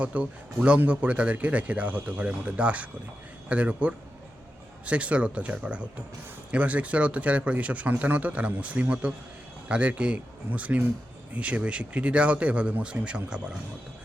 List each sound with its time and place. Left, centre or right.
0.0 s speech: centre